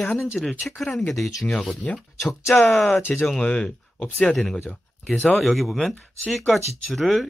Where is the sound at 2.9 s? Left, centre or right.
Left.